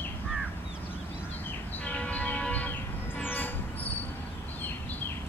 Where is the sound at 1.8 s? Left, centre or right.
Left.